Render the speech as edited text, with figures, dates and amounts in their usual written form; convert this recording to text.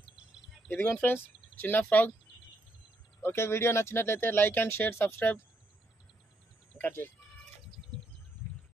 ఇదిగోండి ఫ్రెండ్స్ చిన్న frog. Okay, video నచ్చినట్లయితే like and share, subscribe. Cut చేయి.